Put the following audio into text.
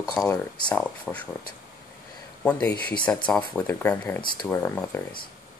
Call her Sal for short. One day she sets off with her grandparents to where her mother is.